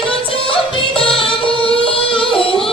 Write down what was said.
చూపినాము.